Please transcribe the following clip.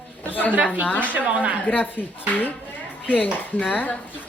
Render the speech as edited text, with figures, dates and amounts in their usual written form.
To są grafiki Szymona. Grafiki. Piękne.